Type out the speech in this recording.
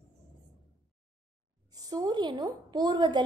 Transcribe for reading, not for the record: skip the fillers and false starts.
ಸೂರ್ಯನು ಪೂರ್ವದಲ್ಲಿ.